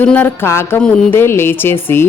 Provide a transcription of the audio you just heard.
5:30 కాకముందే లేచేసి.